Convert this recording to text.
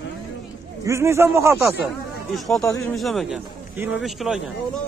100 ming so'm bu xaltasi. Ish xaltasi 100 ming so'm ekan. 25 kilo ekan.